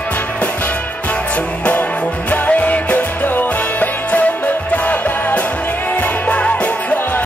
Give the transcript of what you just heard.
จะมองมุมไหนก็โดนไม่ธรรมดาแบบนี้ไม่เคย